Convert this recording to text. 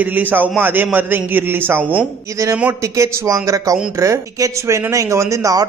Release ஆகுமோ அதே மாதிரி தான் இங்கேயும் ரிலீஸ் ஆகும். இது என்னமோ டிக்கெட்ஸ் வாங்குற கவுண்டர். டிக்கெட்ஸ் வேணும்னா இங்க வந்து இந்த